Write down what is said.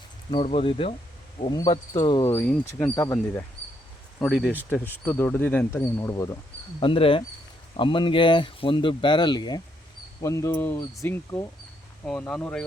ನೋಡ್ಬೋದು, ಇದು 9 ಇಂಚ್ ಗಂಟ ಬಂದಿದೆ ನೋಡಿ. ಇದು ಎಷ್ಟು ಎಷ್ಟು ದೊಡ್ಡದಿದೆ ಅಂತ ನೀವು ನೋಡ್ಬೋದು. ಅಂದರೆ ಅಮ್ಮನಿಗೆ ಒಂದು ಬ್ಯಾರಲ್ಗೆ ಒಂದು ಜಿಂಕು 450.